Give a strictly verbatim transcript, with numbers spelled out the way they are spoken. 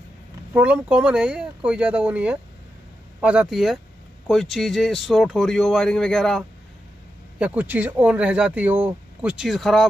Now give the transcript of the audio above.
Problem common है ये, कोई ज़्यादा वो नहीं है, आ जाती है। कोई चीज़ शॉर्ट हो रही हो वायरिंग वगैरह, या कुछ चीज़ ऑन रह जाती हो, कुछ चीज़ ख़राब।